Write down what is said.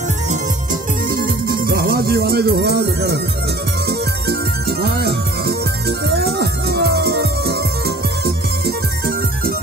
Zahlađiva, ne idu hladno, kada. Ajde.